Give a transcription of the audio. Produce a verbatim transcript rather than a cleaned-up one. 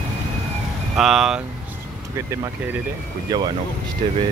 Uh, tugedde Makerere kujja wano ku kitebe.